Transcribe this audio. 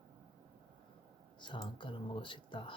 상한가를 먹을 수 있다.